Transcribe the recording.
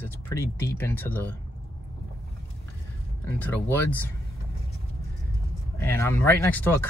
It's pretty deep into the woods, and I'm right next to a